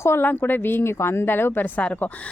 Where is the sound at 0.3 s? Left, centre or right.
Left.